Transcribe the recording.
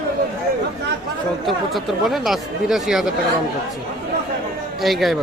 70-75 বলে, লাস্ট 82,000 টাকা দাম করছে এই গাই।